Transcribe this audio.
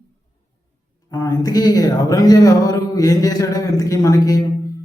ఇంతకీ ఔరంగజేబు ఎవరు, ఏం చేశాడు ఇంతకీ మనకి?